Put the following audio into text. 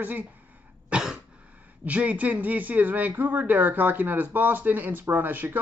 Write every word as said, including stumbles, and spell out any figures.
Jersey. J ten T C is Vancouver, Derek Hockey Nut is Boston, Inspiron is Chicago.